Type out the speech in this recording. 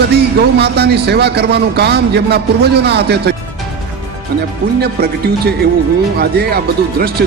બધી ગૌ માતાની સેવા કરવાનું કામ જેમના પૂર્વજોના હાથે થયું અને પુણ્ય પ્રગટ્યું છે એવું હું આજે આ બધું દ્રશ્ય.